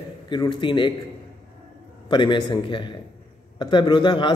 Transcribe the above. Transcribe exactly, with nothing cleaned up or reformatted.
कि रूट तीन एक परिमेय संख्या है। अतः विरोधाभास।